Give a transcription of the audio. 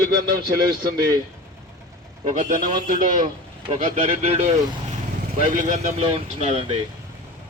గ్రంథం సెలవిస్తుంది, ఒక ధనవంతుడు, ఒక దరిద్రుడు బైబిల్ గ్రంథంలో ఉంటున్నాడండి.